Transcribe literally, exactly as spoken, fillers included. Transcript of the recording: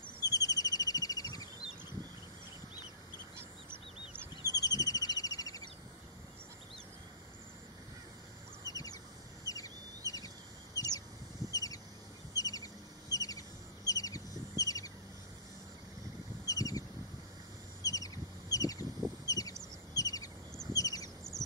(no speech)